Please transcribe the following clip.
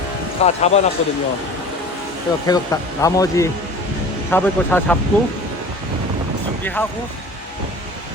다 잡아놨거든요. 그래서 계속 나머지 잡을 거 다 잡고 준비하고.